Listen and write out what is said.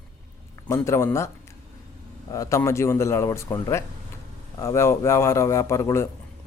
ಮಂತ್ರವನ್ನು ತಮ್ಮ ಜೀವನದಲ್ಲಿ ಅಳವಡಿಸ್ಕೊಂಡ್ರೆ ವ್ಯವಹಾರ ವ್ಯಾಪಾರಗಳು.